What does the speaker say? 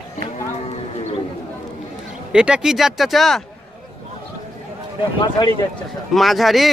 এটা কি জাত চাচা? মাঝারি যাচ্ছে। মাঝারি।